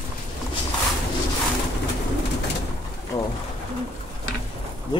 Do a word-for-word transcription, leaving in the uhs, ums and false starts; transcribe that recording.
O.